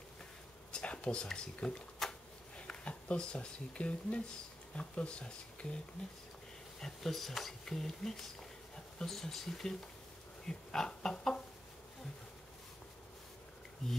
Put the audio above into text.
It's applesaucey good. Applesaucey goodness. Applesaucey goodness. Applesaucey goodness. Applesaucey good. Here, up, up, up.